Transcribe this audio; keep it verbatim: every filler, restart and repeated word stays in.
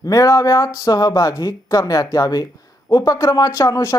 मेळाव्यात सहभागी करण्यात यावे. उपक्रमाच्या अनुषंगाने.